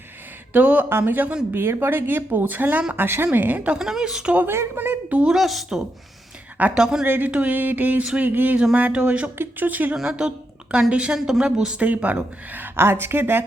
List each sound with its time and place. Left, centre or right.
0.5 s speech: right
0.9 s speech: right
1.5 s speech: right
3.8 s a woman's voice: centre
4.4 s speech: right
4.8 s speech: right
5.2 s speech: centre
6.6 s a woman's voice: centre
7.0 s speech: right
7.3 s speech: centre
7.5 s speech: right
9.9 s a woman's voice: centre; by 13.4 s right